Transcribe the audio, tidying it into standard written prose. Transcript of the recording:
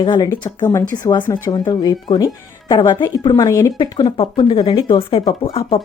వేగాలండి. చక్కగా మంచి సువాసన వచ్చేంత వేపుకొని తర్వాత ఇప్పుడు మనం ఎనిపెట్టుకున్న పప్పు ఉంది కదండి, దోసకాయ పప్పు, ఆ పప్పు.